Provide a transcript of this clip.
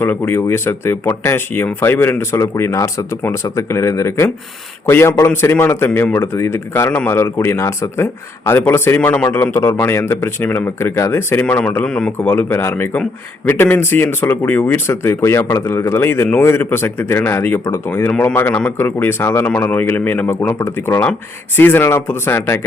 சொல்லக்கூடிய உயிர்சத்து, potassium, fibre என்று சொல்லக்கூடிய நார்சத்து போன்ற சத்துக்கள் நிறைந்திருக்கு. கொய்யாப்பழம் செரிமானத்தை மேம்படுத்துது. இதுக்கு காரணம் அதில் இருக்கக்கூடிய நார்சத்து. அதே போல் செரிமான மண்டலம் தொடர்பான எந்த பிரச்சனையுமே நமக்கு இருக்காது. செரிமான மண்டலம் நமக்கு வலுப்பெற ஆரம்பிக்கும். விட்டமின் சி என்று சொல்லக்கூடிய உயிர் சத்து கொய்யாப்பழத்தில் இருக்கிறதால இது நோய் எதிர்ப்பு சக்தி திறனை அதிகப்படுத்தும். இதன் மூலமாக நமக்கு இருக்கக்கூடிய சாதாரணமான நோய்களுமே நம்ம குணப்படுத்திக் கொள்ளலாம். சீசனலாக புதுசாக அட்டாக்.